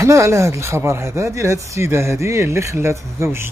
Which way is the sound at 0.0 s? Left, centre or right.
Right.